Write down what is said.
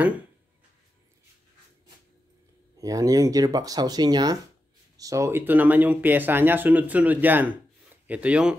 Yan yung gearbox housing niya. So ito naman yung pyesa niya, sunod-sunod yan. Ito yung